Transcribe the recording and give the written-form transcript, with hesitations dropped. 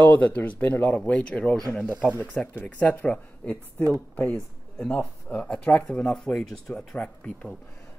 That there's been a lot of wage erosion in the public sector, etc., it still pays enough, attractive enough wages to attract people.